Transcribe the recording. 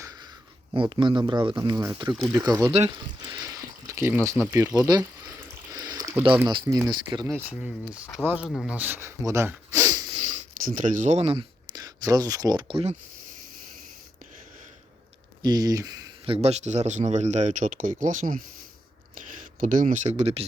От ми набрали там, не знаю, 3 кубіка води. Такий в нас напір води. Вода в нас ні не з керниці, ні з скважини. У нас вода централізована, зразу з хлоркою. І, як бачите, зараз вона виглядає чітко і класно. Подивимося, як буде пізніше.